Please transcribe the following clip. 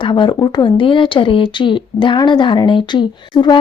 उठून दिनचर्येची ध्यानधारणेची सुरुवात.